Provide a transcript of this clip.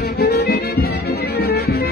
(no speech)